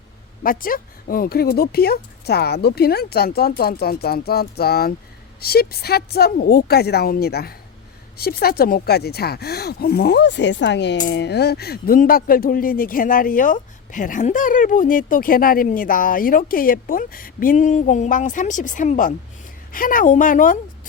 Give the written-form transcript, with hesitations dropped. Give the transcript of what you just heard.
맞죠? 그리고 높이요? 자, 높이는 짠짠짠짠짠짠짠 14.5까지 나옵니다. 14.5까지. 자, 어머 세상에. 응? 눈 밖을 돌리니 개나리요. 베란다를 보니 또 개나리입니다. 이렇게 예쁜 민공방 33번. 하나 5만원.